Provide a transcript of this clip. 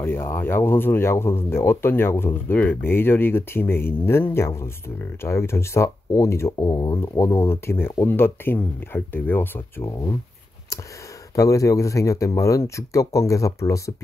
말이야. 야구 선수는 야구 선수인데 어떤 야구 선수들? 메이저리그 팀에 있는 야구 선수들. 자, 여기 전치사 on이죠. on. 어느 어느 팀에 on the team 할 때 외웠었죠. 자, 그래서 여기서 생략된 말은 주격 관계사 플러스.